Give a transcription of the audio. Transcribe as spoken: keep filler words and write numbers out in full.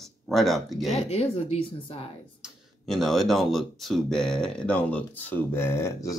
Right out the gate. That is a decent size. You know, it don't look too bad. It don't look too bad. Just